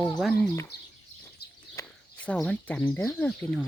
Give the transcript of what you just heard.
วัน เสาร์วันจันทร์เด้อพี่น้อง